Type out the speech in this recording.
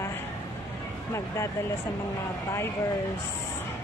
Magdadala sa mga divers.